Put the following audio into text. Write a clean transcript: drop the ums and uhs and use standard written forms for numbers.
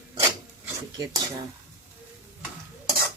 Dikit siya.